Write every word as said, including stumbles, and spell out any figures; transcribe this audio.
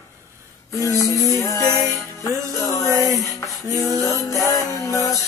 Cause if you like the way you look that much.